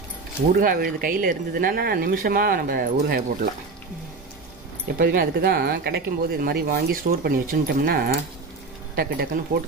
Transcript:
ஊறுகாய் விழுது கையில் இருந்ததுன்னா நிமிஷமாக நம்ம ஊறுகாயை போடலாம். எப்போதுமே அதுக்கு தான் கிடைக்கும் போது இது மாதிரி வாங்கி ஸ்டோர் பண்ணி வச்சுட்டோம்னா டக்கு டக்குன்னு போட்டு.